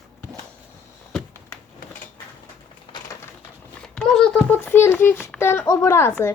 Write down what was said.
Może to potwierdzić ten obrazek.